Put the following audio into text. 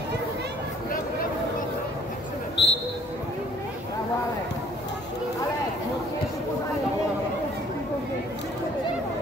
Brawo, Alek. Alek, mocniejsze podanie.